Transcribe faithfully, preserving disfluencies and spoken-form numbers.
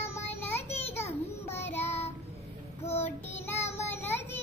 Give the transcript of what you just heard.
Namana Digambara, Koti Namana.